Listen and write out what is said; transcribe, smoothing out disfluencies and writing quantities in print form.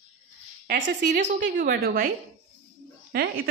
ऐसे सीरियस होके क्यों बैठे हो भाई? हैं?